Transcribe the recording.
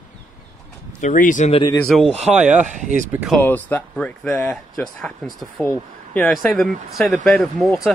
The reason that it is all higher is because that brick there just happens to fall, you know, say the bed of mortar.